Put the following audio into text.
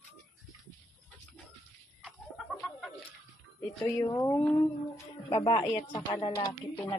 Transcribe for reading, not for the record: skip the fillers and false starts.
Ito yung babae at saka lalaki.